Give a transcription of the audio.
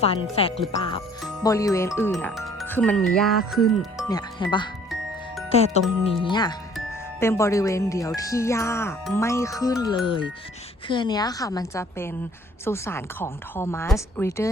Fun fact หรือเปล่า บริเวณอื่นอะคือมันมีหญ้าขึ้นเนี่ยเห็นปะ แต่ตรงนี้อะ เป็นบริเวณเดียวที่หญ้าไม่ขึ้นเลย คืออันเนี้ยค่ะมันจะเป็นสุสานของโทมัสริดเด